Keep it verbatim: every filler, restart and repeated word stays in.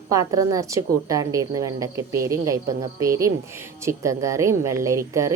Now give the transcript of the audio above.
പാത്രം നിറച്ച് കൂട്ടാണ്ടിരുന്നു. വെണ്ടക്കപ്പേരിയും കയ്പങ്ങപ്പേരിയും ചിക്കൻ കറിയും വെള്ളരിക്കറിയും.